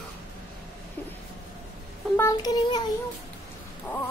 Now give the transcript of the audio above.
मैं बालकनी में आई हूँ।